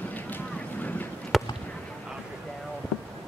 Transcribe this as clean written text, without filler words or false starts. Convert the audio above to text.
Knock it down.